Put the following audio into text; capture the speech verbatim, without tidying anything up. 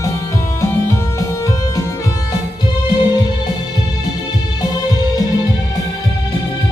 (no speech)